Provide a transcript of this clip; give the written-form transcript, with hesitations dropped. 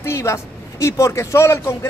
Y porque solo el Congreso.